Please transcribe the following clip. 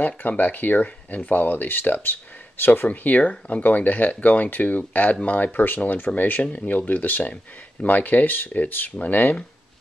Come back here and follow these steps. So from here, I'm going to add my personal information, and you'll do the same. In my case, it's my name.